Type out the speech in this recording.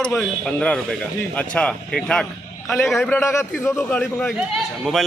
रुपये का। 15 रुपये का। जी। अच्छा, ठीक ठाक। कल एक हाइब्रिड आ गया 302 गाड़ी मंगाएगी। अच्छा, मोबाइल।